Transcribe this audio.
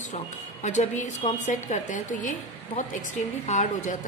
Strong. और जब ये इसको हम सेट करते हैं तो ये बहुत एक्सट्रीमली हार्ड हो जाता है।